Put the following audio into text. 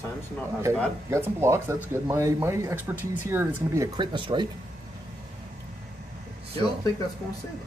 Time, so not as bad. You got some blocks, that's good. My expertise here is going to be a crit and a strike. I don't think that's going to save.